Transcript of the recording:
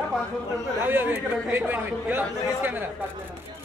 500 रुपये। Wait, wait, wait, wait, this camera.